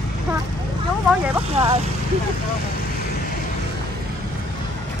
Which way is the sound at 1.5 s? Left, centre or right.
Right.